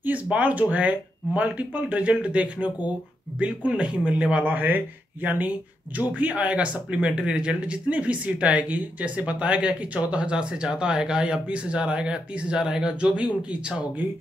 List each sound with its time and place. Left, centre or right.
0.0 s speech: right